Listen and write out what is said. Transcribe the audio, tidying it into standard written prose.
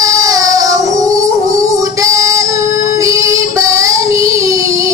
هدى لبني.